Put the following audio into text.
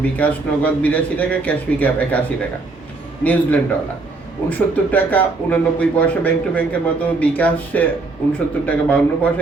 বিকাশ নগদ 82 টাকা, cash pickup 81 টাকা। New Zealand dollar 69 টাকা 89 পয়সা ব্যাংক টু ব্যাংকের মাধ্যমে, বিকাশ 69 টাকা 52 পয়সা।